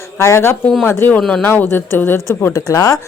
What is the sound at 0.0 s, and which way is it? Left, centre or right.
A woman's voice, left.